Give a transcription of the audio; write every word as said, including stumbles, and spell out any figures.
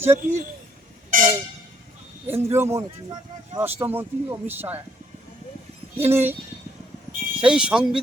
বিজেপির কেন্দ্রীয় মন্ত্রী, স্বরাষ্ট্রমন্ত্রী অমিত শাহ, তিনি সেই সংবিধান।